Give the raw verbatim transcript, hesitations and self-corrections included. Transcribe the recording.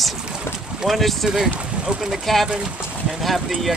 One is to the, open the cabin and have the uh,